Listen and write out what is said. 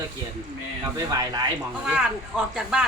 ะเคียน แม่ เอาไปไหว้หลายหม่อง เพราะว่าออกจากบ้าน